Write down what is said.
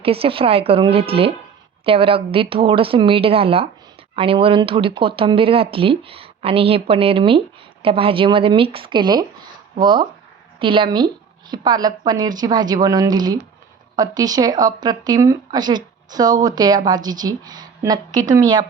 हलकेसे फ्राय करून घेतले. त्यावर अगदी थोडंसं मीठ घाला आणि वरून थोडी कोथिंबीर घातली आणि हे पनीर मी त्या भाजीमध्ये मिक्स केले व तिला मी ही पालक पनीरची भाजी बनवून दिली. अतिशय अप्रतिम असे चव होते या भाजीची. नक्की तुम्ही या.